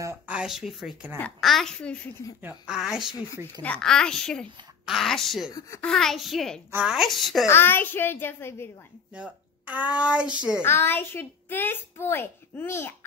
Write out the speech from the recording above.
No, I should be freaking out. No, I should be freaking out. No, I should be freaking out. No, I should. I should. I should. I should. I should definitely be the one. No, I should. I should. This boy, me.